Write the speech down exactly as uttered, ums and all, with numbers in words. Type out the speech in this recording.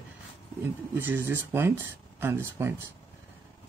which is this point and this point.